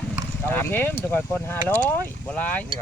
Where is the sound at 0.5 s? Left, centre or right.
Left.